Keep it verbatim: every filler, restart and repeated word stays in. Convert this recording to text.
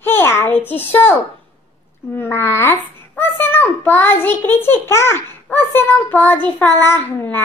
reality show. Mas você não pode criticar, você não pode falar nada.